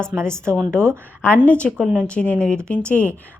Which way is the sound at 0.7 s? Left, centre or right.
Right.